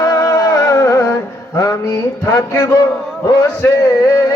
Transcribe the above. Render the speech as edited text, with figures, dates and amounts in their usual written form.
আমি থাকবো বসে।